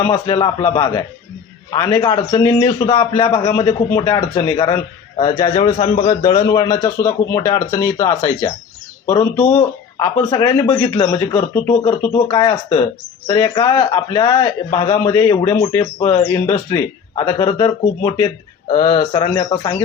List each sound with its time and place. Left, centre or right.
0.1 s a man's voice: centre